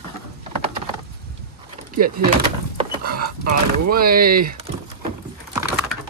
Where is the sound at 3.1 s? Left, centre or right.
Right.